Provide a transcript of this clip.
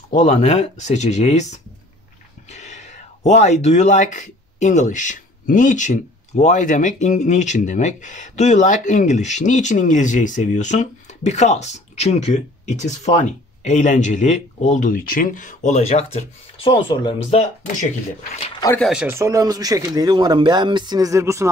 Olanı seçeceğiz. Why do you like English? Niçin? Why demek niçin demek. Do you like English? Niçin İngilizceyi seviyorsun? Because. Çünkü it is funny. Eğlenceli olduğu için olacaktır. Son sorularımız da bu şekilde. Arkadaşlar, sorularımız bu şekildeydi. Umarım beğenmişsinizdir. Bu sınav